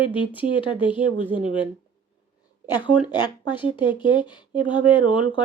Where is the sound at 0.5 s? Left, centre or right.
Centre.